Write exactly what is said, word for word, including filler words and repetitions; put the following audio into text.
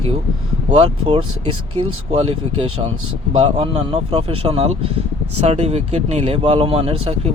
Workforce skills qualifications বা অন্যান্য professional certificate নিলে ভালো মানের চাকরি।